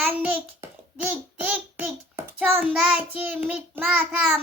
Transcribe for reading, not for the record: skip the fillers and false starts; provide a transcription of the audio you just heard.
Dik, dik, dik, dik. Çonda çimit mata.